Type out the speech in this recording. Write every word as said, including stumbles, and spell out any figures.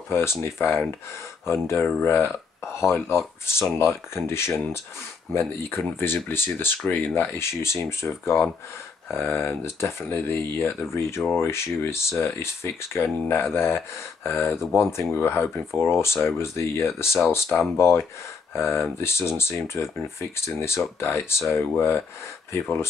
Personally found under uh, high light, sunlight conditions meant that you couldn't visibly see the screen. That issue seems to have gone. And there's definitely the uh, the redraw issue is uh, is fixed going in and out of there. Uh, the one thing we were hoping for also was the uh, the cell standby. Um, this doesn't seem to have been fixed in this update, so uh, people have